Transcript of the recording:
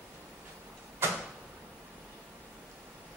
(no speech)